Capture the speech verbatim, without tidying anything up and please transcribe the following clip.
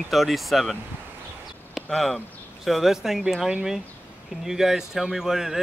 thirty-seven. Um, so this thing behind me, can you guys tell me what it